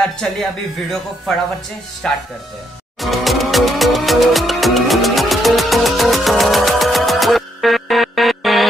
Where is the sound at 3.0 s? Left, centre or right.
Centre.